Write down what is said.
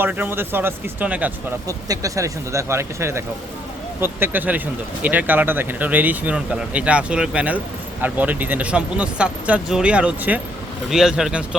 এটার মধ্যে সরাসকি স্টোনে কাজ করা। প্রত্যেকটা শাড়ি সুন্দর। দেখো আরেকটা শাড়ি দেখো, প্রত্যেকটা শাড়ি সুন্দর। এটার কালারটা দেখেন, এটা radish maroon colour. এটা আসলের প্যানেল আর বডির ডিজাইনটা সম্পূর্ণ সাচ্চা জরি আর হচ্ছে রিয়েল ঝাড়খান্ড স্টোন।